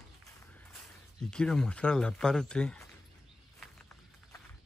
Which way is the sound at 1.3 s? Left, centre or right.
Centre.